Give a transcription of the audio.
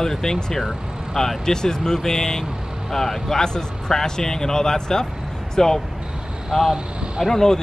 Other things here, dishes moving, glasses crashing, and all that stuff. So I don't know.